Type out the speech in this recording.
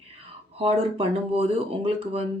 Hard work பண்ணும்போது உங்களுக்கு வந்து.